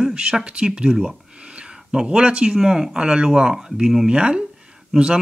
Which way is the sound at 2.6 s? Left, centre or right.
Centre.